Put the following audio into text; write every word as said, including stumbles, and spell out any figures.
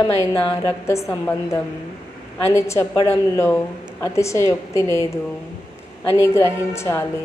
రక్త సంబంధం అని చెప్పడంలో అతిశయోక్తి లేదు అని గ్రహించాలి.